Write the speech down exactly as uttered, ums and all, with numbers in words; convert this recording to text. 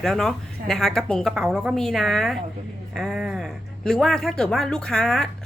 แล้วเนาะนะคะกระป๋องกระเป๋าเราก็มีนะ กระเป๋าก็มี อ่าหรือว่าถ้าเกิดว่าลูกค้า